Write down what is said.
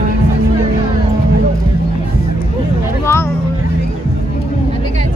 I think I.